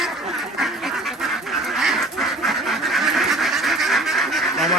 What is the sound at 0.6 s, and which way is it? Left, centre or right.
Duck, centre.